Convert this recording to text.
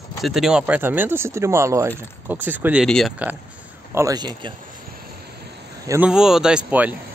Você teria um apartamento ou você teria uma loja? Qual que você escolheria, cara? Ó a lojinha aqui, ó. Eu não vou dar spoiler.